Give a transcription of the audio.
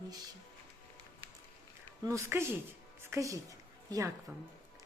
Ну, скажіть, скажіть, як вам?